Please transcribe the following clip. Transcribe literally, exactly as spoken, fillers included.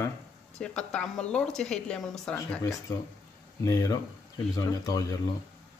تيقطع من اللور، تيحيد لهم المصران. C'è questo nero che bisogna toglierlo.